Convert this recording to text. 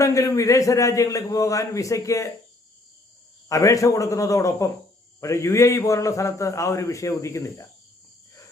എങ്കിലും വിദേശ രാജ്യങ്ങളിലേക്ക് പോകാൻ വിസയ്ക്ക് അപേക്ഷ കൊടുക്കുന്നതോടൊപ്പം, പക്ഷേ UAE പോലുള്ള സ്ഥലത്ത് ആ ഒരു വിഷയം ഉദിക്കുന്നില്ല.